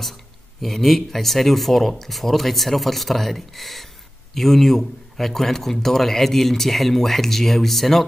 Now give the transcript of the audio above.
يعني غيساليو الفروض غيتساليو في هذه الفترة هذه. يونيو غيكون عندكم الدورة العادية للامتحان الموحد الجهوي للسنة.